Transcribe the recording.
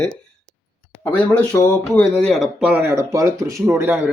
അപ്പോൾ നമ്മൾ ഷോപ്പ് വരുന്നത് എടപ്പാളാണ്. എടപ്പാൾ തൃശ്ശൂർ റോഡിലാണ് വരുന്നത്.